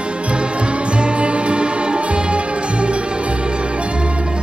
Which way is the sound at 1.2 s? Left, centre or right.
Right.